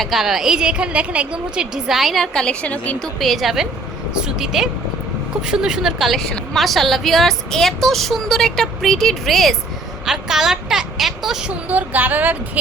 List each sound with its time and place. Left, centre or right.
0.0 s a woman's voice: centre
3.2 s a woman's voice: centre
11.7 s speech: right